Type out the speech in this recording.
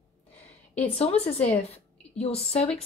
It's almost as if you're so